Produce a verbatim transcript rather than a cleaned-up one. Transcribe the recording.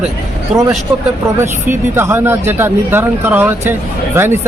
প্রবেশ করতে প্রবেশ ফি দিতে হয় না, যেটা নির্ধারণ করা হয়েছে ভেনিসের।